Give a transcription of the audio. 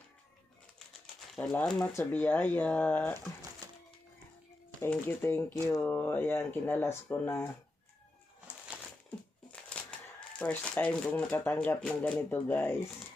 Salamat sa biyaya. Thank you, thank you. Ayan, kinalas ko na. First time kong nakatanggap ng ganito, guys.